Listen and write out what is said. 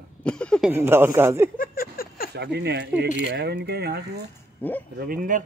दावत कहाँ से? शादी ने एक ही है उनके यहाँ से वो रविंदर।